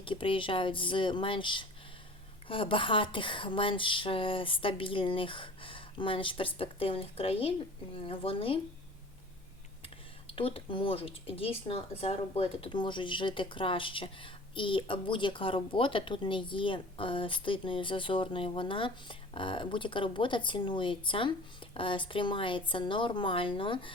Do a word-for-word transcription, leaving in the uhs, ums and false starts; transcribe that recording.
Які приїжджають з менш е, багатих, менш е, стабільних, менш перспективних країн, м, вони тут можуть дійсно заробити, тут можуть жити краще. І будь-яка робота тут не є е, стидною, зазорною. Вона е, будь-яка робота цінується, е, сприймається нормально.